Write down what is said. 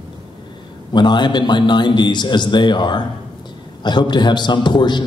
When I am in my 90s, as they are, I hope to have some portion